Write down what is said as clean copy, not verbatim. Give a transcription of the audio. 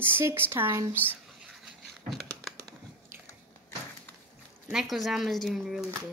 6 times. Nekozama's doing really good.